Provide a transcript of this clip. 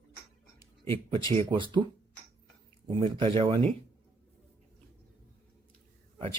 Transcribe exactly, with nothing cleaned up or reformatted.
એક પછી એક વસ્તુ ઉમેરતા જવાની. આ.